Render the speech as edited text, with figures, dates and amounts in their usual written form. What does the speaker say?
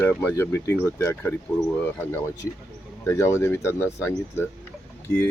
माझ्या मिटिंग होत्या खरीप पूर्व हंगामाची, त्याच्यामध्ये मी त्यांना सांगितलं की.